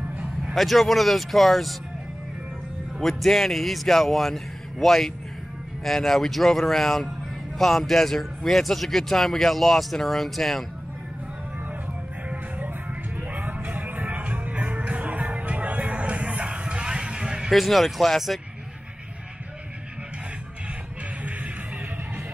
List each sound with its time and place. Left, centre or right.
0.6 s a man's voice: centre
3.0 s a man's voice: centre
12.3 s music: right; by 17.5 s centre
17.5 s a man's voice: centre